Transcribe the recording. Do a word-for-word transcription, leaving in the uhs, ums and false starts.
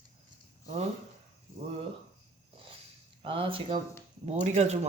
어? 뭐요? 아, 제가 머리가 좀.